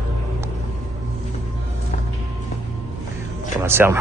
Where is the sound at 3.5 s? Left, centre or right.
Centre.